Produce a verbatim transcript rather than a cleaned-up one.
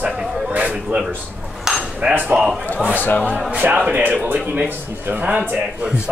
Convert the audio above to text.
Second, Bradley delivers. Fastball. twenty-seven. Chopping at it. Walicki makes He's done. Contact.